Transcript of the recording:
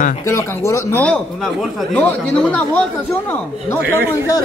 Que los canguros, no. Una bolsa. No, tienen una bolsa, ¿sí o no? No, seamos sinceros.